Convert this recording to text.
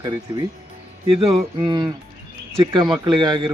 ಕರಿತೀವಿ. ಇದು ಚಿಕ್ಕ ಮಕ್ಕಳಿಗಾಗಿರ್ಬೋದು.